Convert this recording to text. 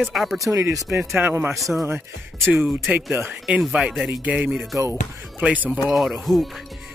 This opportunity to spend time with my son, to take the invite that he gave me to go play some ball, to hoop.